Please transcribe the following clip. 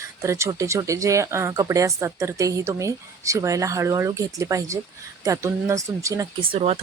तर छोटे छोटे जे कपडे असतात तर तेही तुम्ही शिवायला हळूहळू घेतले पाहिजेत, त्यातूनच तुमची नक्की सुरुवात.